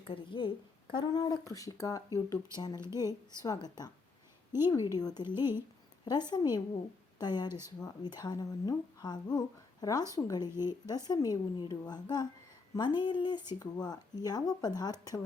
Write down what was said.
ವೀಕ್ಷಕರಿಗೆ ಕರುನಾಡ ಕೃಷಿಕ ಯೂಟ್ಯೂಬ್ ಚಾನಲ್ಗೆ ಸ್ವಾಗತ. ಈ ವಿಡಿಯೋದಲ್ಲಿ ರಸಮೇವು ತಯಾರಿಸುವ ವಿಧಾನವನ್ನು ಹಾಗೂ ರಾಸುಗಳಿಗೆ ರಸಮೇವು ನೀಡುವಾಗ ಮನೆಯಲ್ಲೇ ಸಿಗುವ ಯಾವ ಪದಾರ್ಥವನ್ನು.